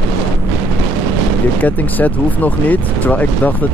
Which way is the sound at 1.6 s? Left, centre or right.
Left.